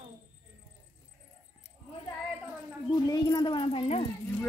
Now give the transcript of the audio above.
ବୁଲେଇକିନା ଦେବା ନା ପାଣିଟା।